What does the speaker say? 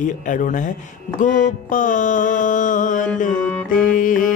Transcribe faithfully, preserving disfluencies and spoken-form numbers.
Add होना है गोपाल। ते।